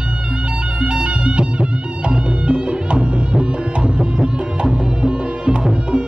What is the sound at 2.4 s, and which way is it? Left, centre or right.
Music, right.